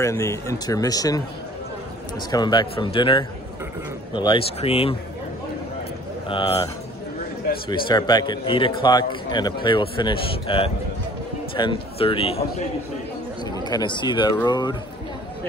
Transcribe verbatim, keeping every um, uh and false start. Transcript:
In the intermission, just coming back from dinner, a little ice cream. Uh, so we start back at eight o'clock and the play will finish at ten thirty. So you can kind of see the road.